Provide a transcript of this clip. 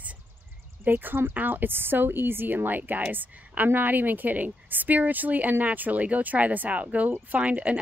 They come out. It's so easy and light, guys. I'm not even kidding. Spiritually and naturally, go try this out. Go find an